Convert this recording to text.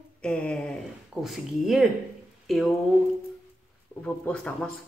Conseguir ir, eu vou postar umas